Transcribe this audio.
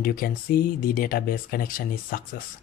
You can see the database connection is success.